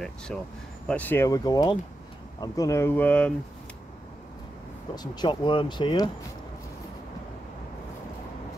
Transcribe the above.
So let's see how we go on. I'm going to got some chopped worms here.